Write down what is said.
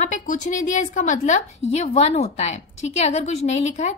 यहाँ पे कुछ नहीं दिया, इसका मतलब ये 1 होता है, ठीक है। अगर कुछ नहीं लिखा है।